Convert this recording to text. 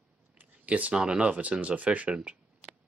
It's not enough, it's insufficient.